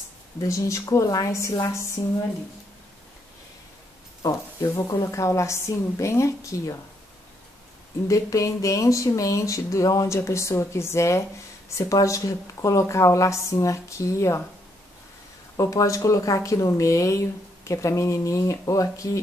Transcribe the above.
Da gente colar esse lacinho ali. Ó, eu vou colocar o lacinho bem aqui, ó. Independentemente de onde a pessoa quiser, você pode colocar o lacinho aqui, ó. Ou pode colocar aqui no meio, que é pra menininha, ou aqui.